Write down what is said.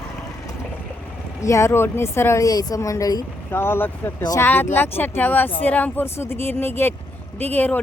या रोडने सरळ यायचं मंडळी. शाळा लक्षात ठेवा. शाळेत लक्षात ठेवा, श्रीरामपूर सुतगिरणी गेट, दिघे रोड.